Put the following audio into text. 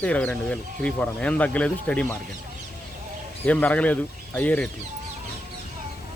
22,000 3-4 అని ఏం తగ్గలేదు. స్టడీ మార్కెట్, ఏం పెరగలేదు, అయ్యే రేట్లు.